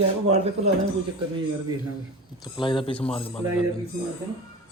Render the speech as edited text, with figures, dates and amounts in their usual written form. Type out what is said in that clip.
وال پیپر لا داں گے، کوئی چکر نہیں یار، ویکھ لاں گے۔ تے پلائی دا پیس مار کے بند کر۔ پلائی دا پیس مار کے نا۔